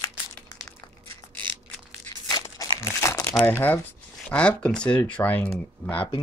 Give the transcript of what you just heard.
I have considered trying mapping.